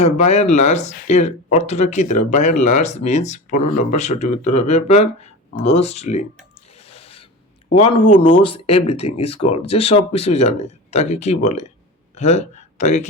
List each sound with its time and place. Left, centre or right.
0.0 s speech: left
6.9 s a sound: centre
7.8 s speech: centre